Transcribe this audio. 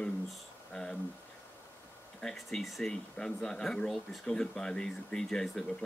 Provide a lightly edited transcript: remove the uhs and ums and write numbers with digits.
XTC, bands like that were all discovered by these DJs that were